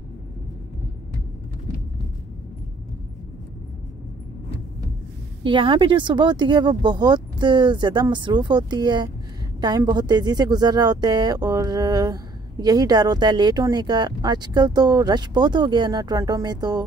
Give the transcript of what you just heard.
यहाँ पे जो सुबह होती है वो बहुत ज़्यादा मसरूफ़ होती है, टाइम बहुत तेज़ी से गुज़र रहा होता है और यही डर होता है लेट होने का। आजकल तो रश बहुत हो गया ना टोरंटो में, तो।